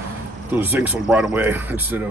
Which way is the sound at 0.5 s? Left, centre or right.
Centre.